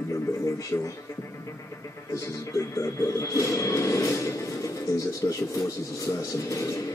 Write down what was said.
Remember Hornshaw? This is his big bad brother. He's a special forces assassin.